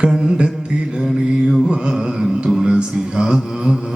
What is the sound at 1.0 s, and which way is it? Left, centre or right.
Mantra, centre.